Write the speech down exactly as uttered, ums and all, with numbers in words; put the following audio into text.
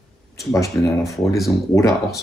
Zum Beispiel in einer Vorlesung oder auch